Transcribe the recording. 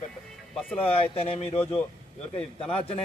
బస్సులో అయితేనేమి ఈరోజు ఎవరికి ధనార్జన.